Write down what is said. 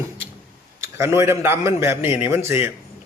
คันหน่วยดำๆ มันแบบนี้นี่มันสิ